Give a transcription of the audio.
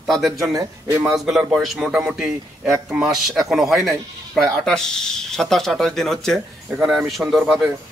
তাদের জন্য। এই মাছগুলোর বয়স মোটামুটি 1 মাস এখনো হয় নাই, প্রায় 27-28 দিন হচ্ছে। এখানে আমি সুন্দরভাবে